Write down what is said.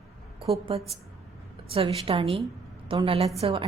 खूपच चविष्ट आणि तोंडाला चव.